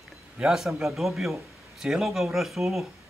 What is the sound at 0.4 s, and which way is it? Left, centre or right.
Speech, centre.